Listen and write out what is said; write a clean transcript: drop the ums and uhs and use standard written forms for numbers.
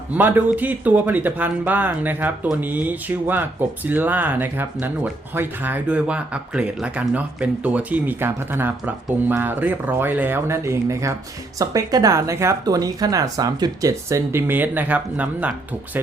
มาดูที่ตัวผลิตภัณฑ์บ้างนะครับ ตัวนี้ชื่อว่ากบซิลล่านะครับนั้นหนวดห้อยท้ายด้วยว่าอัปเกรดละกันเนาะเป็นตัวที่มีการพัฒนาปรับปรุงมาเรียบร้อยแล้วนั่นเองนะครับ สเปคกระดาษนะครับ ตัวนี้ขนาด 3.7 เซนติเมตรนะครับ น้ำหนักถูกเซต